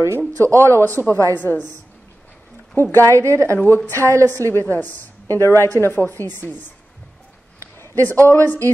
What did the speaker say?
To all our supervisors who guided and worked tirelessly with us in the writing of our theses. It is always